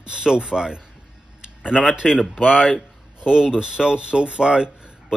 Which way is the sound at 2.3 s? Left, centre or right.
Centre.